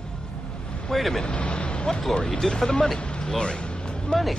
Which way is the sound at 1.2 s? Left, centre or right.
Left.